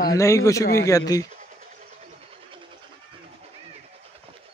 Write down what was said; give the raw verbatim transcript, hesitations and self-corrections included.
नहीं, कुछ भी कहती।